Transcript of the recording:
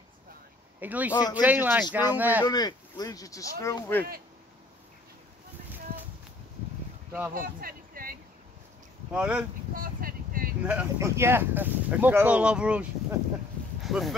It leads to train lines down there. Doesn't it? Leads you to Scrooby. Pardon? You caught anything? No. Yeah, muck all over us.